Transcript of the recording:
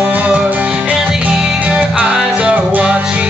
And the eager eyes are watching.